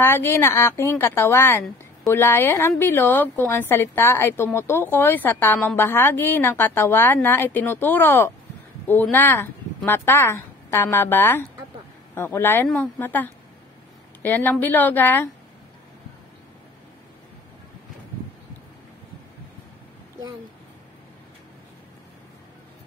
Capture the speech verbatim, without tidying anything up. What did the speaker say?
Bahagi ng aking katawan. Kulayan ang bilog kung ang salita ay tumutukoy sa tamang bahagi ng katawan na itinuturo. Una, mata. Tama ba? Apo. O, kulayan mo, mata. Ayan lang bilog, ha? Yan.